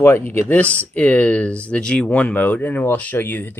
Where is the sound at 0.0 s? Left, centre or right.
Left.